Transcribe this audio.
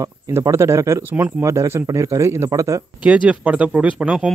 இந்த படத்தை director Suman Kumar direction பண்ணியிருக்காரு. இந்த படத்தை KGF படத்தை ப்ரொடியூஸ் பண்ண ஹோம்.